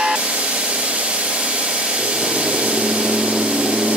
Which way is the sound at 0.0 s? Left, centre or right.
Right.